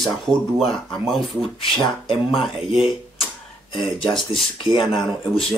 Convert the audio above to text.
Ahodoɔ a amanfoɔ twa ma ɛyɛ Justice K. Annan no, abusua.